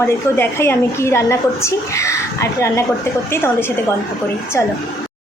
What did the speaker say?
তোমাদেরকেও দেখাই আমি কি রান্না করছি, আর রান্না করতে করতেই তোমাদের সাথে গল্প করি। চলো।